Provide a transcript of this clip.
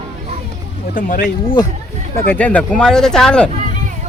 ઓ તો મરે એવું. એટલે ગજાને ધક્કો માર્યો તો ચાલે.